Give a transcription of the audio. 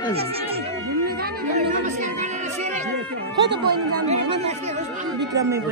खै त बहिनी जानु भएन त विक्रमे।